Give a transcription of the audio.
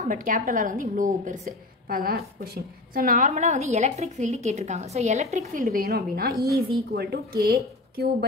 But capital R வந்து இவ்வளோ பெருசு. இப்போ அதுதான் கொஷின். ஸோ நார்மலாக வந்து எலக்ட்ரிக் ஃபீல்டு கேட்டிருக்காங்க. So electric field வேணும் அப்படின்னா E is equal to K Q by